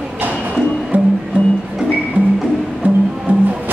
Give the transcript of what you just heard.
(no speech)